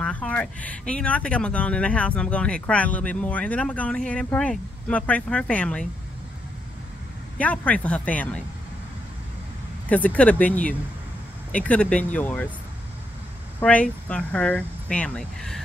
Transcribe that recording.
My heart. And you know, I think I'm gonna go on in the house and I'm going ahead and cry a little bit more. And then I'm gonna go on ahead and pray. I'm gonna pray for her family. Y'all pray for her family. Because it could have been you. It could have been yours. Pray for her family.